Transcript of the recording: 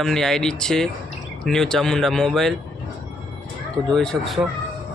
ID છે new Chamunda mobile, તો જોઈ શકશો.